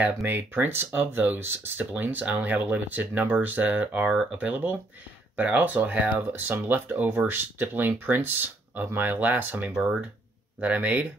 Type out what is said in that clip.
Have made prints of those stipplings. I only have a limited numbers that are available, but I also have some leftover stippling prints of my last hummingbird that I made.